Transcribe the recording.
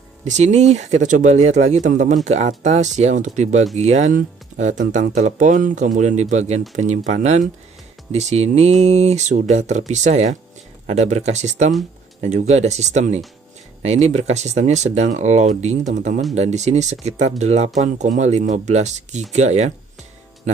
Di sini kita coba lihat lagi teman-teman ke atas ya, untuk di bagian tentang telepon, kemudian di bagian penyimpanan di sini sudah terpisah ya. Ada berkas sistem dan juga ada sistem nih. Nah, ini berkas sistemnya sedang loading teman-teman, dan di sini sekitar 8,15 giga ya.